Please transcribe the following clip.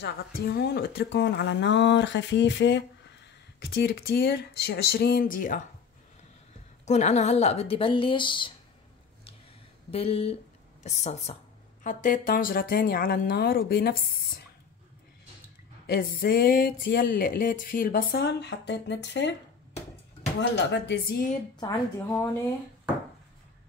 اغطيهم واتركهم على نار خفيفة كتير كتير شي 20 دقيقة. كون أنا هلأ بدي بلش بالصلصة. حطيت طنجرة تانية على النار، وبنفس الزيت يلي قليت فيه البصل حطيت نتفة. وهلأ بدي زيد عندي هون.